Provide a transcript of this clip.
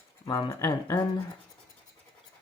Mamy NN.